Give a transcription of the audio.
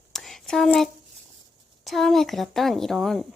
처음에 그렸던 이런.